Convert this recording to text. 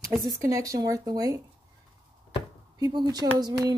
Is this connection worth the wait? People who chose reading